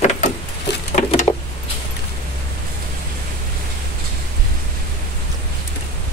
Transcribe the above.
(no speech)